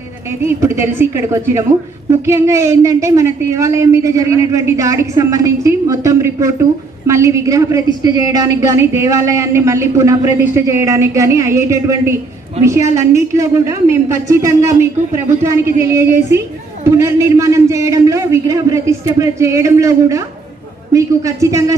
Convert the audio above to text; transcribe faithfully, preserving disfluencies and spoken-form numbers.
అనేది ఇప్పుడు తెలిసి ఇక్కడికి వచ్చినాము. ముఖ్యంగా ఏంటంటే మన దేవాలయం మీద జరిగినటువంటి దాడికి సంబంధించి మొత్తం రిపోర్టు, మళ్ళీ విగ్రహ ప్రతిష్ఠ చేయడానికి కానీ, దేవాలయాన్ని మళ్ళీ పునఃప్రతిష్ఠ చేయడానికి కానీ అయ్యేటటువంటి విషయాలన్నింటిలో కూడా మేము ఖచ్చితంగా మీకు ప్రభుత్వానికి తెలియజేసి పునర్నిర్మాణం చేయడంలో, విగ్రహ ప్రతిష్ఠ చేయడంలో కూడా మీకు ఖచ్చితంగా.